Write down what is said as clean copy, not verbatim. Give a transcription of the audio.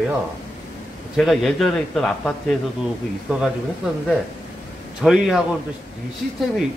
제가 예전에 있던 아파트에서도 있어가지고 했었는데 저희하고는 또 이 시스템이.